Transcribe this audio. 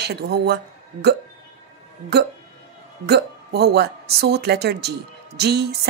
وهو ج ج ج، وهو صوت letter G، G.